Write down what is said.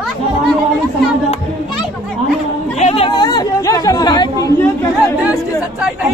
आने वाली समाज आपकी ये चल रहा है, ये देश की सच्चाई नहीं।